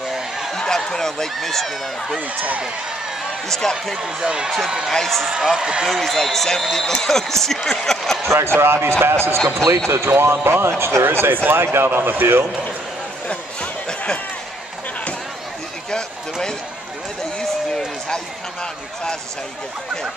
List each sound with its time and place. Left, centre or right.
0.5 s a sound: centre
1.3 s speech: centre
2.1 s speech: right
3.4 s a man's voice: centre
3.9 s speech: centre
4.9 s a man's voice: centre
5.6 s speech: right
5.9 s a man's voice: centre
8.4 s speech: right
9.0 s speech: right
9.4 s a man's voice: centre
9.8 s speech: right
13.3 s a sound: left
17.4 s run: centre